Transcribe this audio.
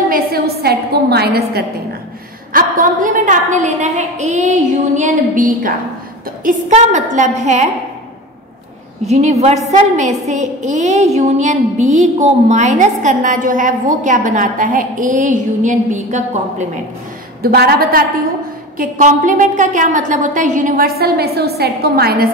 में से उस सेट को माइनस कर देना। अब कॉम्प्लीमेंट आपने लेना है A union B का, तो इसका मतलब है यूनिवर्सल में से A union B को माइनस करना जो है वो क्या बनाता है, A union B का कॉम्प्लीमेंट। दोबारा बताती हूँ कि कॉम्प्लीमेंट का क्या मतलब होता है, यूनिवर्सल में से उस सेट को माइनस।